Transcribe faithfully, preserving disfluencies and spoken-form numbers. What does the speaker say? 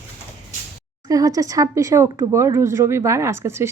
আজকে হচ্ছে ছাব্বিশে অক্টোবর, রোজ রবিবার। আজকে।